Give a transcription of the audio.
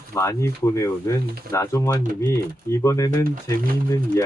많이 보내오는 나종화님이 이번에는 재미있는